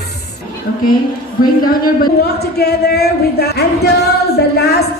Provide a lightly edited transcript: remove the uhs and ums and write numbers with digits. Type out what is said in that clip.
Okay, bring down your body. Walk together with the until the last.